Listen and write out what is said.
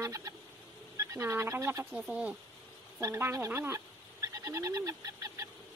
นอนแล้วก็เงียบสักทีสิ เสียงดังอยู่นั่นแหละ